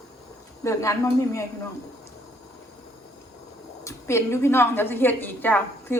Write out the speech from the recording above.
เลิกงานมาเมื่อยๆพี่น้อง เปลี่ยนอยู่พี่น้องเดี๋ยวสิเฮ็ดอีกจ้าถือ